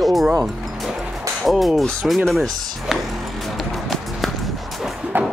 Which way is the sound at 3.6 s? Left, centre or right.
Centre.